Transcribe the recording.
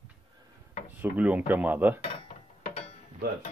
С углем Камадо. Дальше.